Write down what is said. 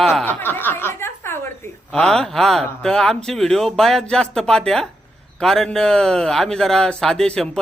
म्हणजे ताईला जास्त आवडते. हा, तर आमचे व्हिडिओ बायात जास्त पाहत्या, कारण आम्ही जरा साधे सिंपल.